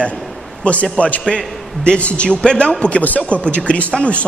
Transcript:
Você pode decidir o perdão, porque você é o corpo de Cristo, está no.